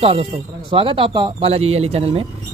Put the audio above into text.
नमस्कार दोस्तों, स्वागत है आपका बालाजी अली चैनल में।